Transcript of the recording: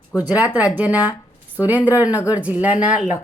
ગુજરાત રાજ્યના સુરેન્દ્રનગર જિલ્લાના.